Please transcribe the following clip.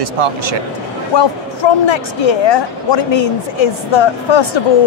This partnership? Well, from next year, what it means is that, first of all,